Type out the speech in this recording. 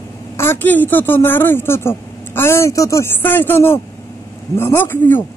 昭仁と成人と綾人と久人の生首を。